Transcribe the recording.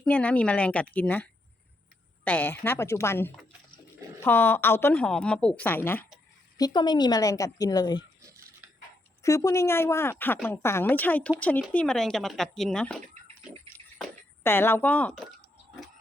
เนี่ยนะมีแมลงกัดกินนะ แต่ณปัจจุบัน พอเอาต้นหอมมาปลูกใส่นะพริกก็ไม่มีแมลงกัดกินเลย คือพูดง่ายๆว่าผักต่างๆ ไม่ใช่ทุกชนิดที่แมลงจะมากัดกินนะ แต่เราก็